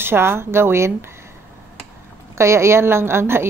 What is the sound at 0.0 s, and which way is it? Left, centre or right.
Speech, right.